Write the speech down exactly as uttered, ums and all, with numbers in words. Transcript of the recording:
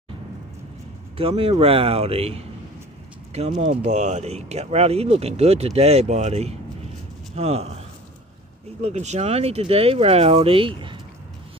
Come here, Rowdy. Come on, buddy. Rowdy, you looking good today, buddy. Huh. He's looking shiny today, Rowdy.